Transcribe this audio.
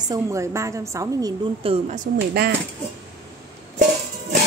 Sâu 10 360.000 đun từ mã số 13.